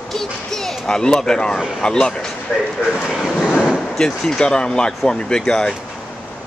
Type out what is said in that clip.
I love that arm. I love it. Just keep that arm locked for me, big guy.